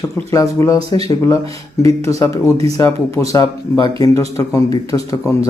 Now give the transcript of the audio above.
সকল ক্লাসগুলো আছে সেগুলো বৃত্তচাপ, অধিচাপ, উপচাপ বা কেন্দ্রস্থ কোণ, বৃত্তস্থ কোণ।